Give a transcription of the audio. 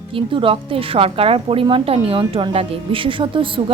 কিন্তু রক্তের শর্করার পরিমাণটা নিয়ন্ত্রণ রাখে, বিশেষত সুগার।